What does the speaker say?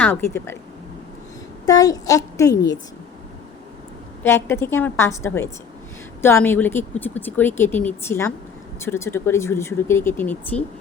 নাও খেতে পারে, তাই একটাই নিয়েছি। তো একটা থেকে আমার 5টা হয়েছে। তো আমি এগুলোকে কুচি কুচি করে কেটে নিচ্ছিলাম, ছোট ছোট করে ঝুড়ি ঝুড়ি করে কেটে নিচ্ছি।